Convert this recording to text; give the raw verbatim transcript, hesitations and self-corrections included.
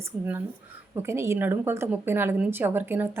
తీసుకుంటున్నాను. ఓకేనా? ఈ నడుము కొలత ముప్పై నాలుగు నుంచి ఎవరికైనా.